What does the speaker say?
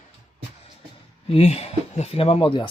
I za chwilę mam odjazd.